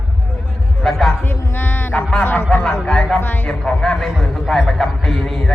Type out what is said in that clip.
แล้วก็ ทีมงาน กลับมาพักผ่อนร่างกายครับ เตรียมของงานในมื้อสุดท้ายประจำปีนี้